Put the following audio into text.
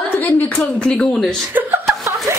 Heute reden wir klingonisch.